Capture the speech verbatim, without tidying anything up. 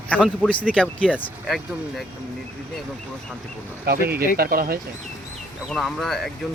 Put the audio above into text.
এখন কি পরিস্থিতি কে- কি আছে? একদম একদম নির্বিঘ্নে, একদম পুরো শান্তিপূর্ণ। কাউকে কি গ্রেপ্তার করা হয়েছে? এখন আমরা একজন।